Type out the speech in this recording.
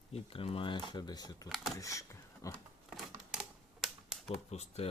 І тримає ще десь отут трішки. О. Попустив.